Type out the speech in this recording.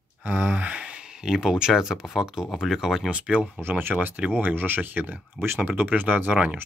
И получается, по факту опубликовать не успел, уже началась тревога и уже шахеды. Обычно предупреждают заранее,